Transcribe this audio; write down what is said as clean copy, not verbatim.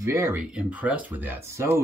Very impressed with that. So